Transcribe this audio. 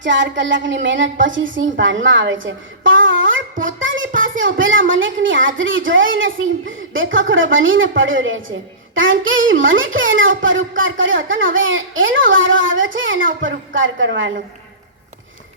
4 કલાકની મહેનત પછી સિંહ ભાનમાં આવે છે, પણ પોતાની પાસે ઉભેલા મનેખની હાજરી જોઈને સિંહ બેખખડો બનીને પડ્યો રહે છે, કારણ કે એ મનેખે એના ઉપર ઉપકાર કર્યો હતો ને હવે એનો વારો આવ્યો છે એના ઉપર ઉપકાર કરવાનો.